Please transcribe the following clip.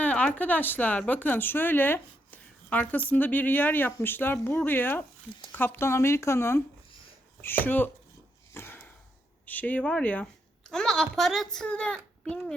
Arkadaşlar bakın şöyle arkasında bir yer yapmışlar. Buraya Kaptan Amerika'nın şu şeyi var ya. Ama aparatı da bilmiyorum.